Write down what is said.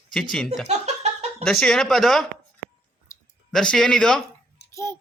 ಚಿಚ್ಚಿ ಅಂತ. ದರ್ಶಿ, ಏನಪ್ಪ ಅದು? ದರ್ಶಿ, ಏನಿದು?